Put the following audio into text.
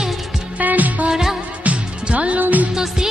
Pant পরা জ্বলন্ত।